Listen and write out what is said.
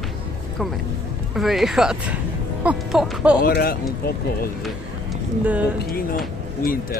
Come? Very hot. Un po' cold. Ora un po' cold. Да. Un pochino winter.